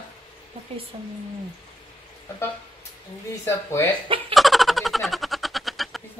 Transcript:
Pakisa mo. Hindi sa puwet. Kiss na. Kiss.